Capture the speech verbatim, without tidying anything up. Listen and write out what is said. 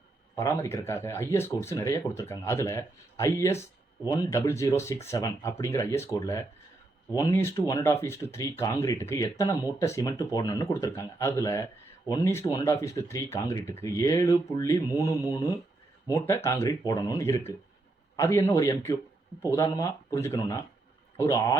பராமரிக்கிறதுக்காக IS quotes நிறைய கொடுத்துருக்காங்க. அதில் I S one double zero six seven அப்படிங்கிற IS கோடில் one is to one and half is to three காங்கிரீட்டுக்கு எத்தனை மூட்டை cement போடணும்னு கொடுத்துருக்காங்க. அதில் one is to one and half is to three காங்கிரீட்டுக்கு ஏழு புள்ளி மூணு மூணு மூட்டை காங்கிரீட் போடணும்னு இருக்குது. அது என்ன ஒரு எம்கியூப்? இப்போ உதாரணமாக புரிஞ்சுக்கணுன்னா ஒரு.